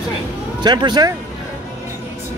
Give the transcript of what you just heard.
10%?